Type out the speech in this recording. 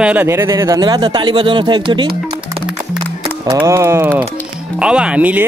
तपाईँहरूलाई धेरै धेरै धन्यवाद। ताली बजाउनुहोस् त एकचोटि। हो, अब हामीले।